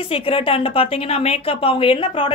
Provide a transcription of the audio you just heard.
Secret and பார்த்தீங்கன்னா makeup, அவங்க என்ன ப்ராடக்ட்.